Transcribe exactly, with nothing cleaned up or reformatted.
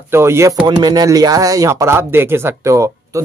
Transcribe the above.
तो ये फोन मैंने लिया है, यहाँ पर आप देख ही सकते हो। तो।